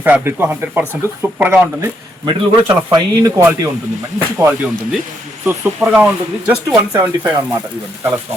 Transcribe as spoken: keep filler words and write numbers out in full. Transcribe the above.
Fabric hundred percent super గా ఉంటుంది. Material కూడా చాలా ఫైన్ క్వాలిటీ ఉంటుంది, మంచి క్వాలిటీ ఉంటుంది. సో సూపర్ గా ఉంటుంది. Just one seventy five అనమాట. ఇవ్వండి కలర్స్.